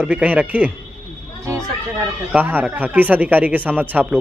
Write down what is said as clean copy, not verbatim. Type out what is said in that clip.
और भी कहीं रखी? जी, सब जगह रखा। कहाँ रखा? किस अधिकारी के समक्ष आप लोग?